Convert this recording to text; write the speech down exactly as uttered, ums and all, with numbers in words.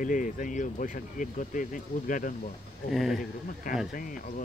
अहिले चाहिँ यो वैशाख एक गते चाहिँ उद्घाटन भयो औपचारिक रूपमा। काम चाहिँ अब।